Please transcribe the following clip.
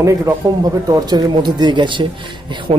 অনেক রকমভাবে টর্চারের মধ্যে দিয়ে গেছে।